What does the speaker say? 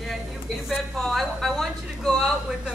Yeah, you bet, Paul. I want you to go out with a